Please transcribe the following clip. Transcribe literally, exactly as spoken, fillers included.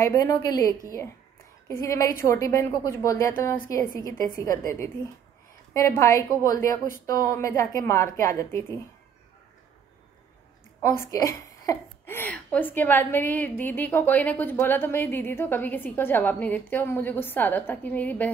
बहनों के लिए की है। किसी ने मेरी छोटी बहन को कुछ बोल दिया तो मैं उसकी ऐसी की तैसी कर देती थी। मेरे भाई को बोल दिया कुछ तो मैं जाके मार के आ जाती थी। उसके उसके बाद मेरी दीदी को कोई ने कुछ बोला तो मेरी दीदी तो कभी किसी को जवाब नहीं देती, और मुझे गुस्सा आता था कि मेरी बहन।